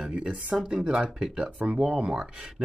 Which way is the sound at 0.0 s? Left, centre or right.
Right.